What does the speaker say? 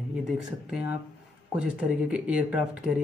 ये देख सकते हैं आप, कुछ इस तरीके के एयरक्राफ्ट कैरियर।